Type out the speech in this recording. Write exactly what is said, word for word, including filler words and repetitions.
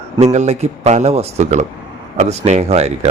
നിങ്ങളിലേക്ക് പല വസ്തുക്കളും, അത് സ്നേഹമായിരിക്കാം.